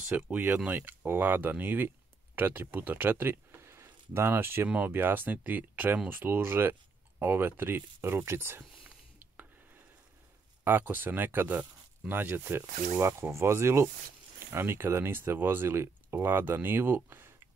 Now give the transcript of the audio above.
Se u jednoj Lada Nivi 4x4. Danas ćemo objasniti čemu služe ove tri ručice. Ako se nekada nađete u ovakvom vozilu, a nikada niste vozili Lada Nivu,